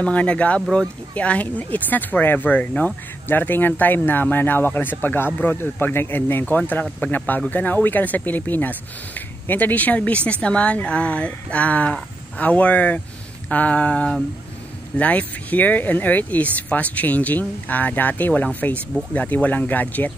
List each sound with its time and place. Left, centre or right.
0.0 s speech: centre
0.6 s speech: centre
1.1 s speech: centre